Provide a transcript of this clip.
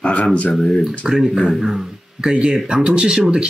마감이잖아요. 이제. 그러니까. 네. 그러니까 이게 방통 75도.